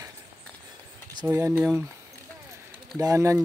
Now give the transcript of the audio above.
So yan yung daanan.